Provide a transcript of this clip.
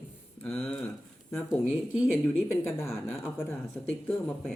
หน้าปกนี้ที่เห็นอยู่นี้เป็นกระดาษนะ เอากระดาษสติกเกอร์มาแปะ